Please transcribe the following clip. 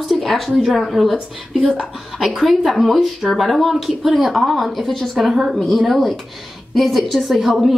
Actually dry out your lips? Because I crave that moisture, but I don't want to keep putting it on if it's just gonna hurt me, you know? Like, is it just like helping me?